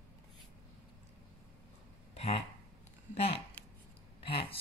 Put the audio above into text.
Pat, bat, pat.